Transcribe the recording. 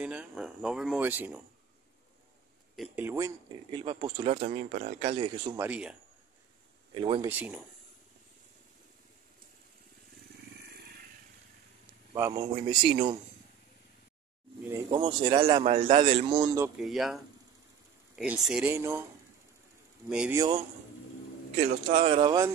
Bueno, nos vemos, vecino. Él va a postular también para alcalde de Jesús María. El buen vecino. Vamos, buen vecino. Mire, ¿cómo será la maldad del mundo que ya el sereno me vio que lo estaba grabando?